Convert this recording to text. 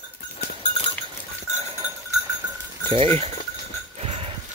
Okay.